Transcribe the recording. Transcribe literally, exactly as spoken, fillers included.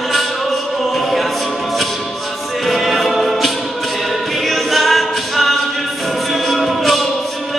No more, got to myself, and it feels like I'm just too close to.